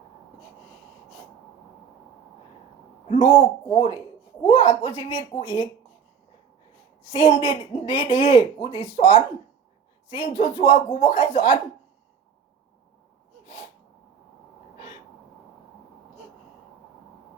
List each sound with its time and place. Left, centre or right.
3.1 s a woman's voice: left
7.1 s a woman's voice: left
10.2 s a woman's voice: left